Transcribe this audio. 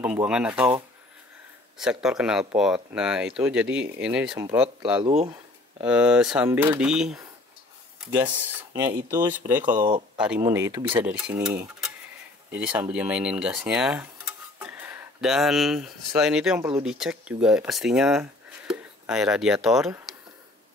Pembuangan atau sektor knalpot. Nah, itu jadi ini disemprot, lalu sambil di gasnya itu sebenarnya kalau Karimun ya itu bisa dari sini. Jadi sambil dia mainin gasnya. Dan selain itu yang perlu dicek juga pastinya air radiator.